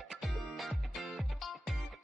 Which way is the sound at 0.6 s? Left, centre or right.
Centre.